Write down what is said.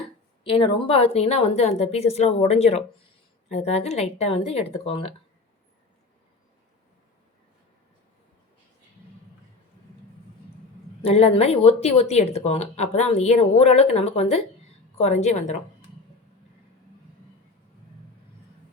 ஏன்னா ரொம்ப அழுத்துனீங்கன்னா வந்து அந்த பீசஸ்லாம் உடஞ்சிரும். அதுக்காக லைட்டாக வந்து எடுத்துக்கோங்க. நல்லா அந்த மாதிரி ஒத்தி ஒத்தி எடுத்துக்கோங்க. அப்போ தான் அந்த ஈரம் ஓரளவுக்கு நமக்கு வந்து குறைஞ்சி வந்துடும்.